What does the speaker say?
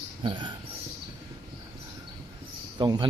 ตรง